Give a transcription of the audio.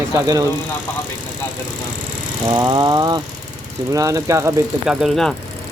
Nagkaganon. Nung napakabit, nagkaganon na. Ah, simula nagkakabit, nagkaganon na.